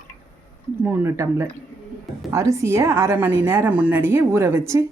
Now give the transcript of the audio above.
3 tumbler. அரிசியை அரை மணி நேரம் முன்னாடியே ஊற வச்சு.